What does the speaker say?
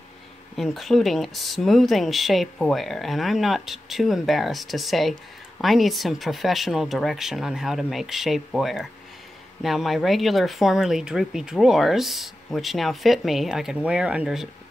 including smoothing shapewear. And I'm not too embarrassed to say I need some professional direction on how to make shapewear. Now, my regular formerly droopy drawers, which now fit me, I can wear under